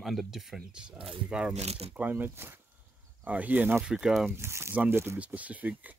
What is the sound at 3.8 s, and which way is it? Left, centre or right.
Speech, centre.